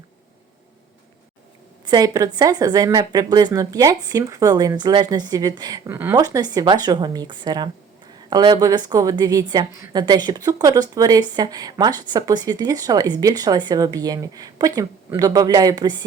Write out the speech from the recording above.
Цей процес займе приблизно 5-7 хвилин, в залежності від мощності вашого міксера. Але обов'язково дивіться на те, щоб цукор розтворився, маса посвітлішала і збільшилася в об'ємі. Потім додаю.